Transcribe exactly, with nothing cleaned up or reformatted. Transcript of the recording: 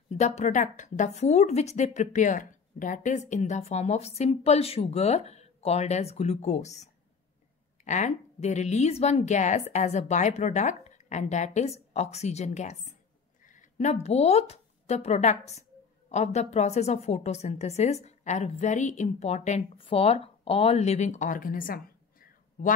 The product, the food which they prepare, that is in the form of simple sugar called as glucose. And they release one gas as a byproduct, and that is oxygen gas. Now both the products of the process of photosynthesis are very important for all living organism.